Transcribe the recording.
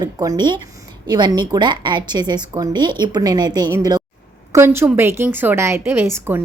కలుపుకోండి. ఇవన్నీ కూడా యాడ్ చేసేసుకోండి. ఇప్పుడు నేనైతే ఇందులో కొంచెం బేకింగ్ సోడా అయితే వేసుకోండి.